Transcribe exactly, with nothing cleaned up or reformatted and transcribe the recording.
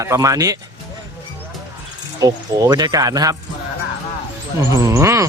ประมาณนี้ โอ้โหบรรยากาศนะครับ อือหือ